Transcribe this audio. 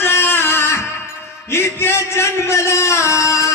इथे जन्मला.